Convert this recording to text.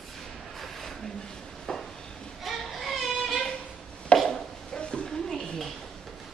Come right here.